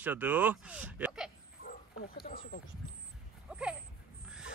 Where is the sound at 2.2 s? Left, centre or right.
Left.